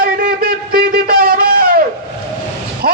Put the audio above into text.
আইনি ভিত্তি দিতে হবে।